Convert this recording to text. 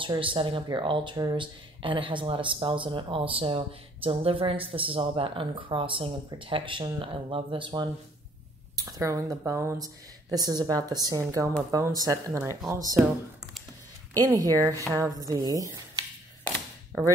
Setting up your altars, and it has a lot of spells in it also. Deliverance, this is all about uncrossing and protection. I love this one. Throwing the bones. This is about the Sangoma bone set. And then I also, in here, have the